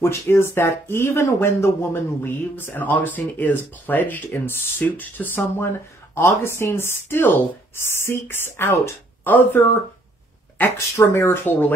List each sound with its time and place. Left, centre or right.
0.0 s speech: left
9.2 s speech: left
11.0 s speech: left